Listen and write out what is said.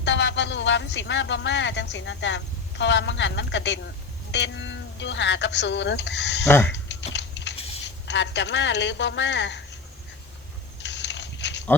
แต่ว่าบ่รู้ว่ามันสิมาบ่มาจังซี่นะจ๊ะ เพราะว่าบางหันมันก็เด่น เด่นอยู่ 5 กับ 0 อาจจะมาหรือบ่มา เอา